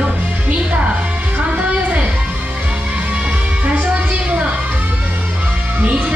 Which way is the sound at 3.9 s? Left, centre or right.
Right.